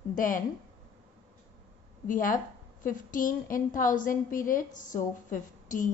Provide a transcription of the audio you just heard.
Then we have 15 in thousand period, so 50.